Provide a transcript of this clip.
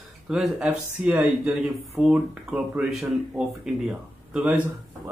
तो guys FCI यानी कि food corporation of India. तो गाइस